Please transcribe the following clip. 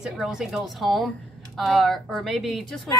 At Rosie Goes Home, or maybe just when